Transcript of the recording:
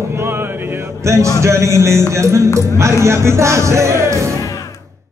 Thanks for joining in, ladies and gentlemen. Maria Pitase.